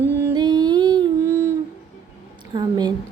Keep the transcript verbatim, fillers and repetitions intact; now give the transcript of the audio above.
ఉంది. ఆమేన్.